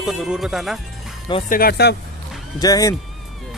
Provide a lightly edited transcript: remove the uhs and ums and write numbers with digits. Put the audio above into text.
को ज़रूर बताना। नमस्ते गार्ड साहब, जय हिंद।